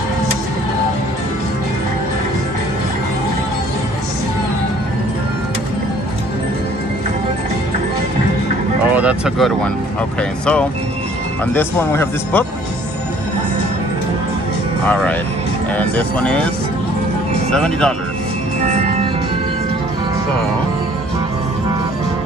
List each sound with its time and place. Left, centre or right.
8.9 s vehicle: centre
10.4 s a man's voice: centre
15.7 s a man's voice: centre
17.5 s a man's voice: centre
18.7 s music: right